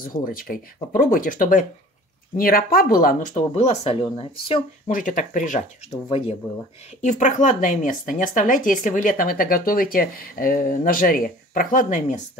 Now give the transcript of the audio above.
С горочкой. Попробуйте, чтобы не рапа была, но чтобы было соленое. Все, можете так прижать, чтобы в воде было. И в прохладное место. Не оставляйте, если вы летом это готовите на жаре. Прохладное место.